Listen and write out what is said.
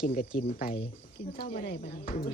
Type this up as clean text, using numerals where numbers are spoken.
กินก็กินไป กินเจ้าบ่ได้บัดนี้